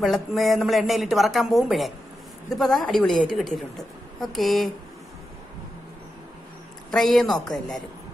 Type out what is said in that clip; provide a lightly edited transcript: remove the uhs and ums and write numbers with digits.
നമ്മൾ എണ്ണയിലിട്ട് വറക്കാൻ പോകുമ്പോഴേ. ഇതിപ്പോൾ അതാ അടിപൊളിയായിട്ട് കിട്ടിയിട്ടുണ്ട്. ഓക്കേ, ട്രൈ ചെയ്ത് നോക്കുക എല്ലാവരും.